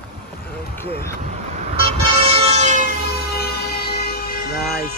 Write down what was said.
Okay, nice.